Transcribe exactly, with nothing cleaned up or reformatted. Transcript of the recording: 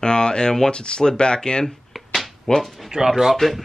Uh, and once it's slid back in, well, Drops. Dropped it.